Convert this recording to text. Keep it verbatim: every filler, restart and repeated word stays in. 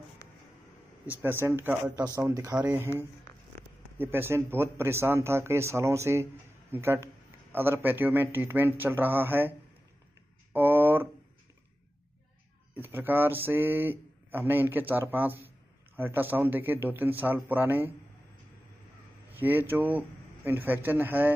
इस पेशेंट का अल्ट्रासाउंड दिखा रहे हैं। ये पेशेंट बहुत परेशान था, कई सालों से इनका अदर पैथियों में ट्रीटमेंट चल रहा है और इस प्रकार से हमने इनके चार पांच अल्ट्रासाउंड देखे दो तीन साल पुराने। ये जो इन्फेक्शन है।